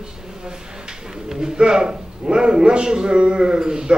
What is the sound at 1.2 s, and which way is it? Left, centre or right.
A man's voice, centre.